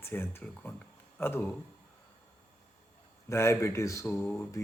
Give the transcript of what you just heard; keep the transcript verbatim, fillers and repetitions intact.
ಅಂತ ತಿಳ್ಕೊಂಡು ಅದು ಡಯಾಬಿಟಿಸು.